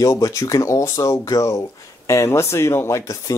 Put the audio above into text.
But you can also go and let's say you don't like the theme.